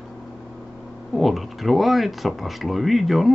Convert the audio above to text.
Вот открывается, пошло видео.